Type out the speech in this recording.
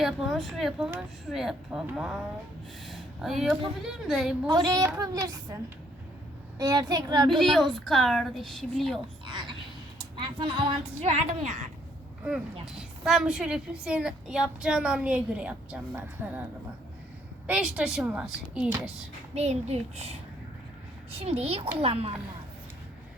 Yapamam, şuraya yapamam, şuraya yapamam. Ay, yapabilirim de. Oraya yapabilirsin. Eğer tekrar Biliyoruz kardeşi, biliyoruz. Ben sana avantajı verdim yani. Hı. Ben bir şöyle yapayım, senin yapacağın hamleye göre yapacağım ben kararımı. 5 taşım var. İyidir. Benim de 3. Şimdi iyi kullanmam lazım.